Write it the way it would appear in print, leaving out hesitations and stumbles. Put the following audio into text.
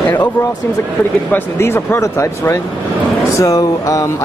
And overall, seems like a pretty good device. And these are prototypes, right? So I